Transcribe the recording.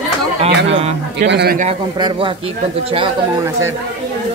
Diablo, y cuando vengas a comprar vos aquí con tu chavo, ¿cómo van a hacer?